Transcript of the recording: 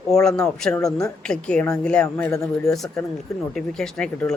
All എന്ന ഓപ്ഷനോടൊന്ന് click ചെയ്യണമെങ്കിലേ അമ്മ ഇടുന്ന വീഡിയോസൊക്കെ നിങ്ങൾക്ക് നോട്ടിഫിക്കേഷനായി കിട്ടുള്ളൂ.